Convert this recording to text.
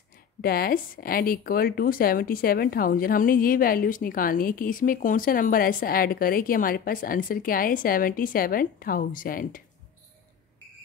dash and equal to 77,000। हमने ये values निकालनी है कि इसमें कौन सा नंबर ऐसा ऐड करें कि हमारे पास आंसर क्या आए, 77,000।